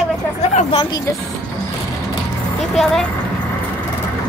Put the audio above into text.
With us. Look how bumpy this. Do you feel it?